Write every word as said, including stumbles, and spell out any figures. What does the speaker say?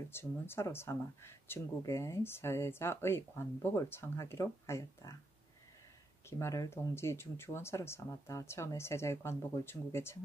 주문사로 삼아 중국의 세자의 관복을 청하기로 하였다. 기마를 동지 중추원사로 삼았다. 처음에 세자의 관복을 중국에 청하.